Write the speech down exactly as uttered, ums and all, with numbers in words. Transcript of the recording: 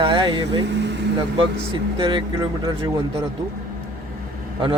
આયા એ ભાઈ, લગભગ સિત્તેર એક કિલોમીટર જેવું અંતર હતું અને.